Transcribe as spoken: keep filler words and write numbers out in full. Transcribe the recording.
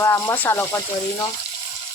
આ મસાલો કચોરીનો.